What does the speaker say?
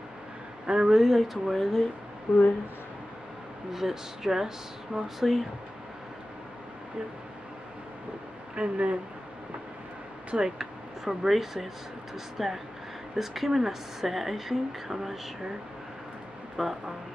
And I really like to wear it with this dress mostly. Yep. And then it's like for bracelets, it's a stack. This came in a set, I think. I'm not sure. But.